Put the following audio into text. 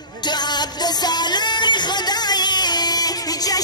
تو عبد سالار خدایی.